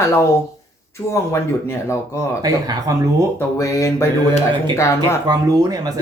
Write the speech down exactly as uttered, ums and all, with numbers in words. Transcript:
เราช่วงวันหยุดเนี่ยเราก็ ไปหาความรู้ ตระเวนไปดูหลายๆโครงการว่า เก็บความรู้เนี่ยมา